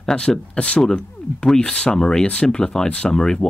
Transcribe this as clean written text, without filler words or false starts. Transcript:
That's a sort of brief summary, a simplified summary of what